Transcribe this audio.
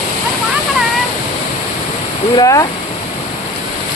புரியல.